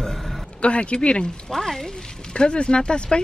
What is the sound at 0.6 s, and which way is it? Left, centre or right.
Speech, left.